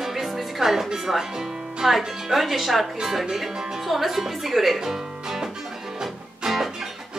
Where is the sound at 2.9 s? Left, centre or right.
Centre.